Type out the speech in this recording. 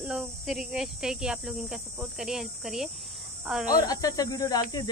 लोग से रिक्वेस्ट है कि आप लोग इनका सपोर्ट करिए, हेल्प करिए और अच्छा अच्छा वीडियो डालती है।